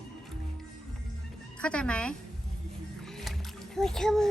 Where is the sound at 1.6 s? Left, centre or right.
Centre.